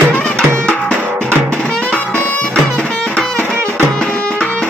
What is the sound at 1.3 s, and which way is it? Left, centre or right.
Music, right.